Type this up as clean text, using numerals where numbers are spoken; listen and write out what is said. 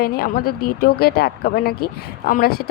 আমাদের দ্বিতীয় গেটে আটকাবে নাকি, আমরা সেটা।